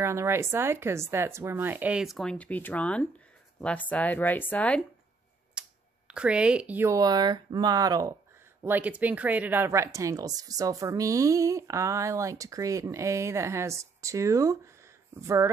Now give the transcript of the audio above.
On the right side, because that's where my A is going to be drawn. Left side, right side. Create your model like it's being created out of rectangles. So for me, I like to create an A that has two vertical.